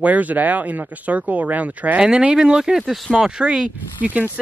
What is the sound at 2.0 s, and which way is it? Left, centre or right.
Speech, right.